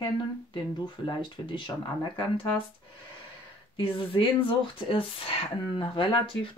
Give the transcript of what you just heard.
Kennen, den du vielleicht für dich schon anerkannt hast. Diese Sehnsucht ist ein relativ